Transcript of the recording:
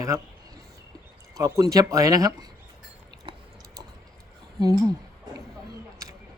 ครับ ขอบคุณเชฟอ๋อยนะครับ